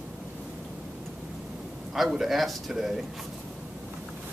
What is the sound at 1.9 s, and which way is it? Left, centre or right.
A man's voice, centre.